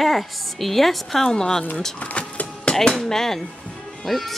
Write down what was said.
Yes, yes, Poundland. Amen. Oops.